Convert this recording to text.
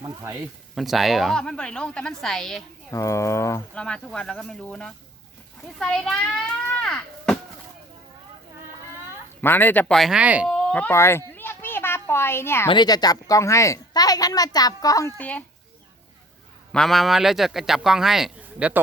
มันใส มันใสเหรอ อ๋อมันบริโลงแต่มันใส อ๋อ เรามาทุกวันเราก็ไม่รู้เนาะพี่ไซดา มาเนี่ยจะปล่อยให้ มาปล่อย เรียกพี่มาปล่อยเนี่ย มานี่จะจับกล้องให้ ใช่งั้นมาจับกล้องเตี้ย มามามาแล้วจะจับกล้องให้ เดี๋ยวตก